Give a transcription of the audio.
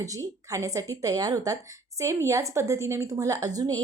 भजी खाण्यासाठी तयार होतात. सेम याच पद्धतीने मी तुम्हाला अजून एक.